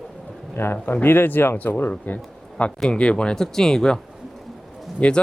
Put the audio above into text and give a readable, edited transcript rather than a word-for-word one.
약간 미래지향적으로 이렇게 바뀐 게 이번에 특징이고요. 예전